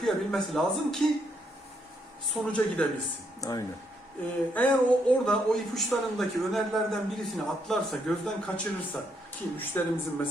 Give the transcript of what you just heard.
Okuyabilmesi lazım ki sonuca gidebilsin. Aynen. Eğer o orada o ipuçlarındaki önerilerden birisini atlarsa, gözden kaçırırsa ki müşterimizin mesela